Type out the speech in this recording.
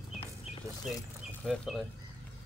You can see how perfectly.